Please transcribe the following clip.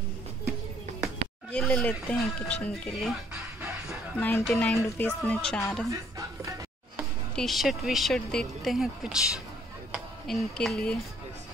ये ले लेते हैं किचन के लिए, 99 रुपीज़ में 4 है। T shirt we shirt देखते हैं कुछ इनके लिए।